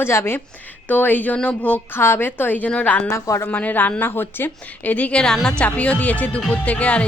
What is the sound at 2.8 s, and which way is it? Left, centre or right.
A woman's voice, left.